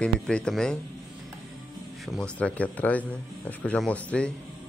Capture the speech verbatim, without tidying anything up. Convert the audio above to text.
Gameplay também. Deixa eu mostrar aqui atrás, né? Acho que eu já mostrei.